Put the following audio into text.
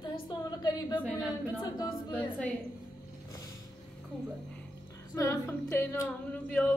ترسان غریبه بویم، بچه دوست بویم. کوبه. من خم تینا منو بیا.